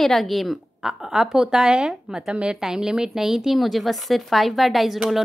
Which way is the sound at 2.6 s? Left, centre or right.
Centre.